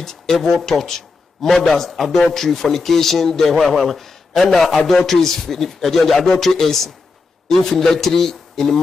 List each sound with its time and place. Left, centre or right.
0.0 s a man's voice: centre